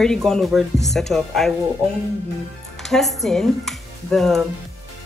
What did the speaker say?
Already gone over the setup. I will only be testing the